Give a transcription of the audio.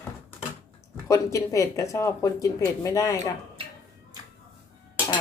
คนกินเผ็ดก็ชอบ คนกินเผ็ดไม่ได้ก็